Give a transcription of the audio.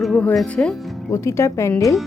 হয়েছে প্রতিটা প্যান্ডেল।